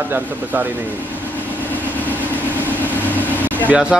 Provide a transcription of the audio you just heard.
Dan sebesar ini. Biasa.